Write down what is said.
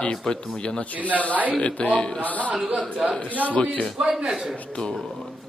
И поэтому я начал с этой шлоки, что